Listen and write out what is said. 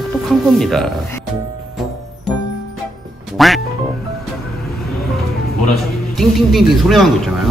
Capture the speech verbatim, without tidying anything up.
똑똑한 겁니다. 뭐라? 띵띵띵띵 소리 나는 거 있잖아요.